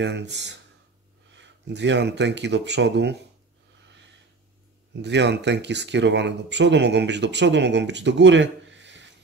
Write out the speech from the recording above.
Więc dwie antenki do przodu. Dwie antenki skierowane do przodu, mogą być do przodu, mogą być do góry.